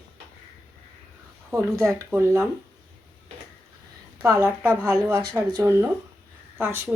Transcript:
হলুদ অ্যাড করলাম। কালারটা ভালো আসার জন্য কাশ্মীর।